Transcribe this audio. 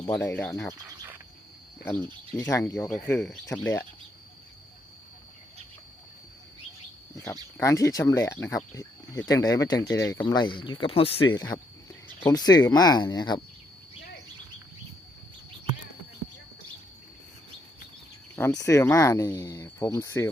บ่ได้แล้วนะครับ อันมีทางเดียวก็คือชำแหละ นี่ครับ การที่ชำแหละนะครับเฮ็ดจั่งใดมันจั่งจะได้กำไรอยู่กับเฮาซื้อนะครับ ผมซื้อมาเนี่ยครับ ตอนซื้อมานี่ ผมซื้อ